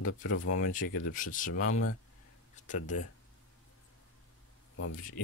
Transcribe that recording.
Dopiero w momencie, kiedy przytrzymamy, wtedy ma być.